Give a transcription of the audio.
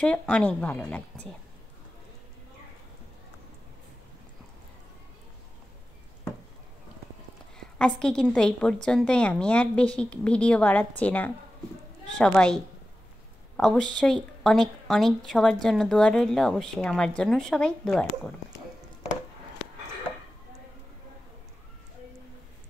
অনেক ভালো লাগছে। আজকে কিন্তু এই পর্যন্তই, আমি আর বেশি ভিডিও বাড়াচ্ছি না। সবাই অবশ্যই অনেক অনেক সবার জন্য দোয়া রইল, অবশ্যই আমার জন্য সবাই দোয়া করবে।